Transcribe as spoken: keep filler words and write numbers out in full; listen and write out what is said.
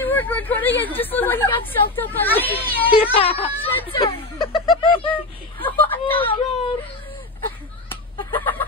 We were recording it just looked like he got choked up by the Yeah. Spencer. Oh, God.